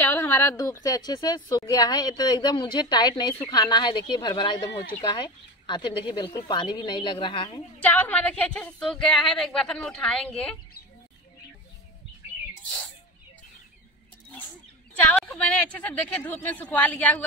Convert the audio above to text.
चावल हमारा धूप से अच्छे से सूख गया है, तो एकदम मुझे टाइट नहीं सुखाना है। देखिए भरभरा एकदम हो चुका है, हाथ में देखिए बिल्कुल पानी भी नहीं लग रहा है। चावल हमारा देखिए अच्छे से सूख गया है, तो एक बर्तन में उठाएंगे। चावल को मैंने अच्छे से देखिए धूप में सुखवा लिया हुआ।